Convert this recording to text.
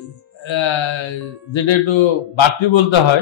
যেটা একটু বাড়তি বলতে হয়।